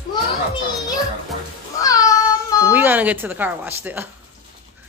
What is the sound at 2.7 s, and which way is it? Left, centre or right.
Speech, centre.